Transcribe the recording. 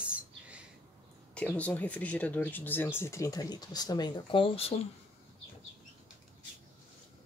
Temos um refrigerador de 230 litros também da Consul.